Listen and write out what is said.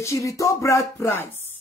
She return bride price.